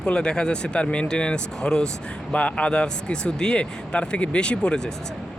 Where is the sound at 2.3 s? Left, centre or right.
Left.